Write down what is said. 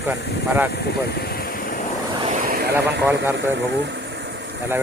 पराग कुबल, त्याला पण कॉल करतोय, बघू त्याला.